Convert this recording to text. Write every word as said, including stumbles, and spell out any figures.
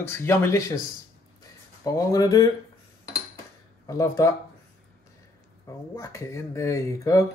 Looks yummylicious. But what I'm gonna do, I love that. I'll whack it in, there you go.